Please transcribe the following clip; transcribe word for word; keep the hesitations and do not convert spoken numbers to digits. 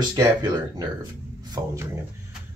Scapular nerve. Phone's ringing.